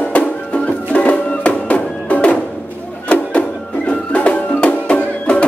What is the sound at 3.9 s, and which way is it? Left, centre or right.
Music, left.